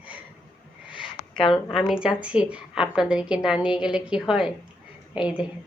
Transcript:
কারণ আমি যাচ্ছি, আপনাদেরকে না নিয়ে গেলে কি হয়। এই দেখেন।